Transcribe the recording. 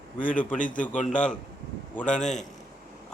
வீடு பிடித்து கொண்டால் உடனே.